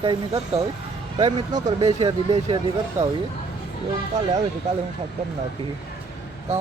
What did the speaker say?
કાયમી કરતા હોય, કાયમી જ ન કરે, બે શેરદી બે શેરદી કરતા હોઈએ. એ હું કાલે આવે છે, કાલે હું સાફ કરી નાખી. કાં.